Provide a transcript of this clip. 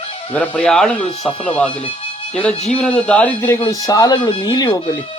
ಇವರ ಪ್ರಯಾಣಗಳು ಸಫಲವಾಗಲಿ. ಇವರ ಜೀವನದ ದಾರಿದ್ರ್ಯಗಳು, ಸಾಲಗಳು ನೀಲಿ ಹೋಗಲಿ.